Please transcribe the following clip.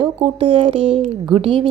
കൂട്ടുകാരെ, good evening.